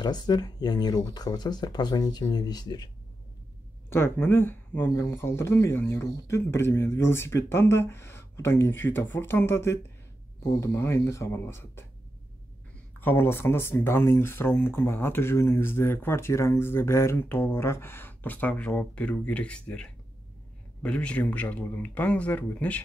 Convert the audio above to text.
Тұрасыздар, «Я не робот» қа басасыздар, «Позвоните мне» дейсіздер. Так, міне, номерімді қалдырдым, «Я не робот» дедім. Бірдеме велосипед таңда, одан кейін светофор таңда деді. Болды, маған енді хабарласады. Хабарласқанда сіздің данный ыңызды сұрауы мүмкін, аты жөніңізді, квартираңызды, бәрін толығырақ дұрыстап жауап беру керексіздер. Біліп жүремін жазылуды ұмытпаңыздар, өтініш.